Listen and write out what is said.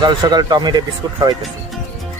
সকাল সকাল টমিরে বিস্কুট খাওয়াইতেছি।